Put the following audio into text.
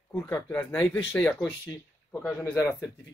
Kurka, która jest najwyższej jakości. Pokażemy zaraz certyfikat.